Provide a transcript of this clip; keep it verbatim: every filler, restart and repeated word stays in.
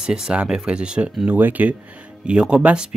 Sa, mes frères et sœurs, nou wè ke yon kòb.